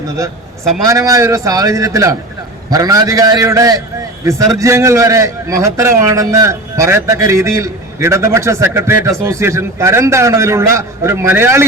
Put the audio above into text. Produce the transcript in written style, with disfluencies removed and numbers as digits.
സമാനമായ ഒരു സാഹചര്യത്തിലാണ് ഭരണാധികാരിയുടെ വിസർജ്യങ്ങൾ വരെ മഹത്തരമാണെന്ന് പറയത്തക്ക രീതിയിൽ ഇടതുപക്ഷ സെക്രട്ടേറിയറ്റ് അസോസിയേഷൻ തരം താണതിലുള്ള ഒരു മലയാളി.